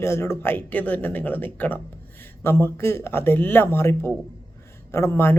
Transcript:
അതിനോട് ഫൈറ്റ് ചെയ്ത് തന്നെ നിങ്ങൾ നിൽക്കണം. നമുക്ക് അതെല്ലാം മാറിപ്പോകും. നമ്മുടെ